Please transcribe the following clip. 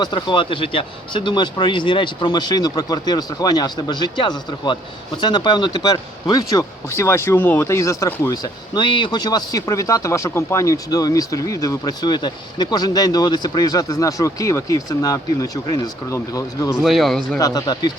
Страхувати життя. Все думаєш про різні речі, про машину, про квартиру, страхування, аж тебе життя застрахувати. Оце, напевно, тепер вивчу всі ваші умови та і застрахуюся. Ну і хочу вас всіх привітати, вашу компанію, чудове місто Львів, де ви працюєте. Не кожен день доводиться приїжджати з нашого Києва. Київ — це на півночі України, з кордоном з Білорусі. Знайомо, знайомо. Та-та-та, пів.